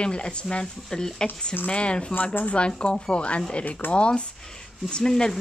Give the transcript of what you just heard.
الاثمان في magasin Confort and Elegance. نتمنى.